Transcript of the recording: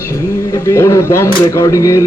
অনুপম recording এর।